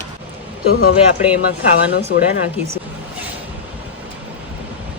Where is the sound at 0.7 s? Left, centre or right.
Left.